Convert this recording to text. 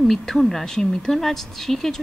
मिथुन राशि। मिथुन राशि के जो